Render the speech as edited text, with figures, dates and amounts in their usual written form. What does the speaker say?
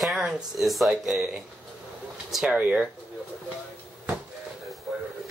Terrence is like a terrier.